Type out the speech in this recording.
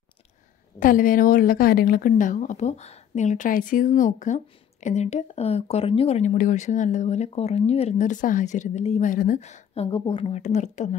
തലവേദന പോലുള്ള കാര്യങ്ങളൊക്കെ ഉണ്ടാകും. അപ്പോൾ നിങ്ങൾ ട്രൈ ചെയ്ത് നോക്കുക. എന്നിട്ട് കുറഞ്ഞു കുറഞ്ഞ് മുടി കൊഴിച്ചിൽ നല്ലതുപോലെ കുറഞ്ഞു വരുന്നൊരു സാഹചര്യത്തിൽ ഈ മരുന്ന് നമുക്ക് പൂർണ്ണമായിട്ട് നിർത്താം.